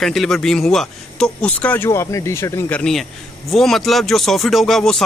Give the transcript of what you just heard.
cantilever beam हुआ तो उसका जो आपने डी शटरिंग करनी है वो मतलब जो सॉफिट होगा वो